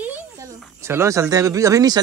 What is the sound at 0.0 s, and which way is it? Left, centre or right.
A man's voice, centre.